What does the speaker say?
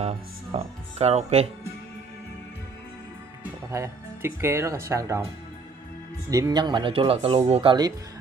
Karaoke. Các bạn thấy thiết kế rất là sang trọng. Điểm nhấn mạnh ở chỗ là cái logo Calip.